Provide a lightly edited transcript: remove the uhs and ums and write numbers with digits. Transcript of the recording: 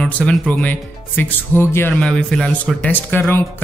Note 7 Pro में fix हो गया और मैं अभी फिलहाल उसको टेस्ट कर रहा हूँ।